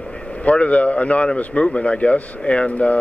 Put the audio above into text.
Part of the anonymous movement, I guess, and